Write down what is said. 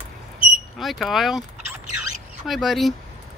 Hi, Kyle. Hi, buddy.